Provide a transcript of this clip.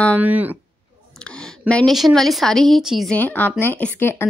Marination वाली सारी ही चीज़ें आपने इसके।